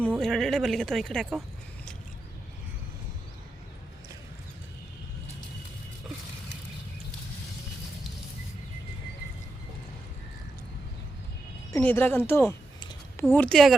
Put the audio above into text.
ಎರಡೆರಡೇ ಬರ್ಲಿಕತ್ತಾವ ಈ ಕಡೆ ಯಾಕೋ. ಇನ್ನು ಇದ್ರಾಗಂತೂ ಪೂರ್ತಿಯಾಗಿ.